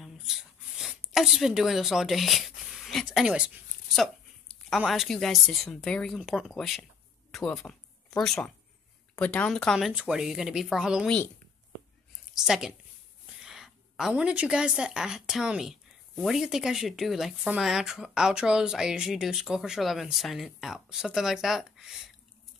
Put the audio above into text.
I've just been doing this all day. Anyways, so I'm gonna ask you guys this some very important question. Two of them. First one, put down in the comments, what are you gonna be for Halloween? Second, I wanted you guys to tell me, what do you think I should do? Like, for my outros, I usually do Skullcrusher 11 signing out. Something like that.